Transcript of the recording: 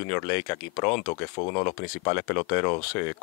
Junior Lake aquí pronto, que fue uno de los principales peloteros.